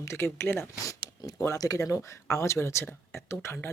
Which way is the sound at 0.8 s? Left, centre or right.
Left.